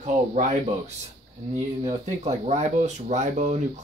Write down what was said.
Call ribose. And you know, think like ribose, ribonucleic.